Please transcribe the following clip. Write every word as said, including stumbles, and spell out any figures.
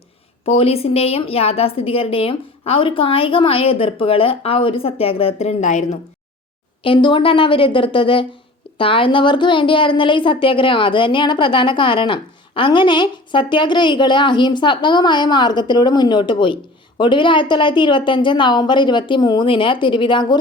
പോലീസിന്റെയും യാഥാസ്ഥിതികരുടെയും ആ ഒരു കായികമായ എതിർപ്പുകൾ ആ ഒരു സത്യാഗ്രഹത്തിനുണ്ടായിരുന്നു. എന്തുകൊണ്ടാണ് അവർ എതിർത്തത്? താഴ്ന്നവർക്ക് വേണ്ടിയായിരുന്നല്ലോ ഈ സത്യാഗ്രഹം, അത് തന്നെയാണ് പ്രധാന കാരണം. അങ്ങനെ സത്യാഗ്രഹികൾ അഹിംസാത്മകമായ മാർഗത്തിലൂടെ മുന്നോട്ട് പോയി. ഒടുവിൽ ആയിരത്തി തൊള്ളായിരത്തി ഇരുപത്തഞ്ച് നവംബർ ഇരുപത്തി മൂന്നിന് തിരുവിതാംകൂർ.